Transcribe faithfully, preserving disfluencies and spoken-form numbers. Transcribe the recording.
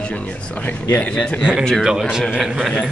Yeah, sorry. Yeah, yeah, yeah. German. Yeah.